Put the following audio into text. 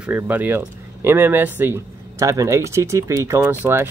For everybody else. MMSC. Type in http://